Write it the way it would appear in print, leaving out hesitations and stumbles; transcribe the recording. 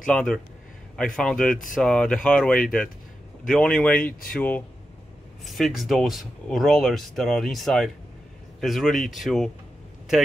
Outlander, I found it the hard way that the only way to fix those rollers that are inside is really to take